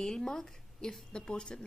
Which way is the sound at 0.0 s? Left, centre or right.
Centre.